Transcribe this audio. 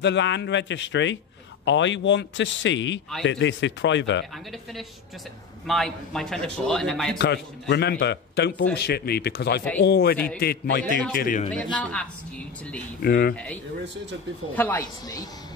The land registry. I want to see that this is private. Okay, I'm going to finish just my train of thought and then my explanation. Because remember, don't bullshit me, because I've already did my due diligence. They have now asked you to leave, okay? Politely.